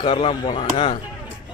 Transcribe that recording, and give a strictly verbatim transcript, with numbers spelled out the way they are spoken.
கார்லாம் போகலாம்.